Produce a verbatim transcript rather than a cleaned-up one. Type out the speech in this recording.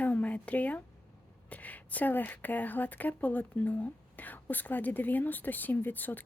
Геометрія. Це легке, гладке полотно. У складі дев'яносто сім відсотків.